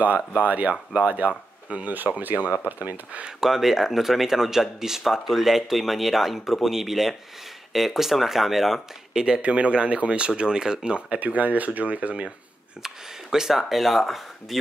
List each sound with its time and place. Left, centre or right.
0.4 s speech: right
3.3 s speech: centre
9.4 s speech: right
12.8 s speech: centre